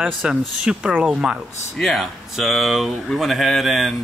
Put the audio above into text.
And super low miles. Yeah, so we went ahead and